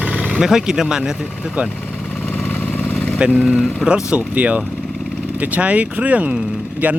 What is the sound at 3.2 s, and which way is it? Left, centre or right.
Speech, right.